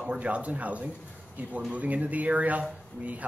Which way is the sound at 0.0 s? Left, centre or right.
Right.